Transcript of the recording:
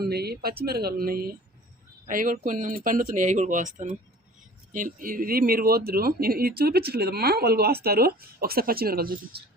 ఉన్నాయి, పచ్చిమిరకాయలు ఉన్నాయి, అవి కూడా కొన్ని పండుతున్నాయి, అవి కూడా కోస్తాను. ఇది మీరు కోద్దురు, నేను ఇది చూపించట్లేదమ్మా, వాళ్ళు కోస్తారు. ఒకసారి పచ్చిమిరకాయలు చూపించు.